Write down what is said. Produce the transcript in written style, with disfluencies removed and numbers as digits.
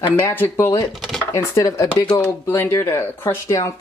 A magic bullet instead of a big old blender to crush down.